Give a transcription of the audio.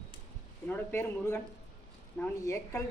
என்னோடய பேர் முருகன். நான் வந்து ஏக்கல்.